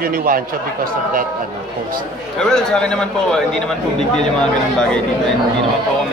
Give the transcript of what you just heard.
Ni Juancho because of that post? Eh, well, sa akin naman po, hindi naman po big deal yung mga ganung bagay dito and hindi naman po ako.